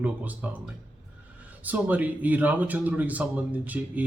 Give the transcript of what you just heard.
వస్తూ ఉన్నాయి. సో మరి ఈ రామచంద్రుడికి సంబంధించి ఈ